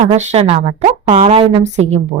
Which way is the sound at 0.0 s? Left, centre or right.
Right.